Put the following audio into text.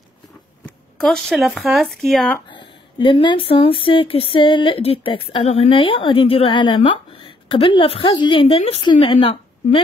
Coche la phrase qui a le même sens que celle du texte. Alors هنايا غادي نديرو علامة قبل la phrase اللي عندها نفس المعنى.